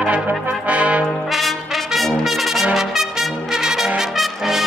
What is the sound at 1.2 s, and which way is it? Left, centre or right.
Brass instrument, centre.